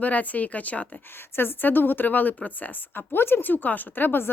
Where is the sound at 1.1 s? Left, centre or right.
Left.